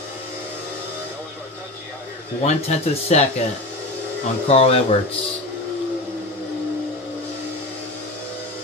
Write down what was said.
1/10 of a second on Carl Edwards.